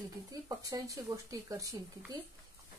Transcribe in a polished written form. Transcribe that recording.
किती, पक्ष्यांशी गोष्टी करशील किती.